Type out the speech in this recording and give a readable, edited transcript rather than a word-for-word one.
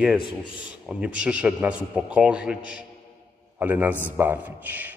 Jezus. On nie przyszedł nas upokorzyć, ale nas zbawić.